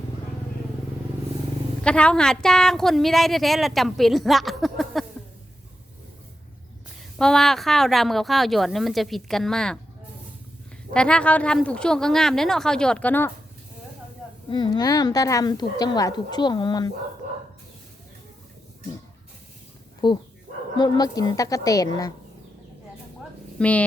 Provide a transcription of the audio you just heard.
กระเท้าหาจ้างคนไม่ได้แท้ๆละจำเป็นละ เพราะว่าข้าวดำกับข้าวหยอดเนี่ยมันจะผิดกันมาก แต่ถ้าเขาทำถูกช่วงก็งามแน่เนาะข้าวหยอดก็เนาะ งามถ้าทำถูกจังหวะถูกช่วงของมัน ผู้ มุดมากินตั๊กแตนนะ แม่